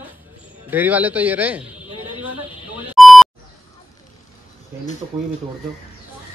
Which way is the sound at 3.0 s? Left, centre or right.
Centre.